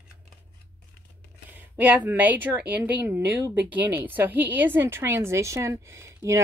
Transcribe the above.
We have major ending, new beginning. So he is in transition.